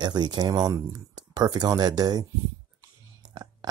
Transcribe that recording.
Athlete came on perfect on that day.